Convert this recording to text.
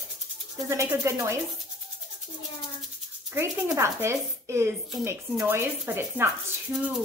Does it make a good noise? Yeah. Great thing about this is it makes noise, but it's not too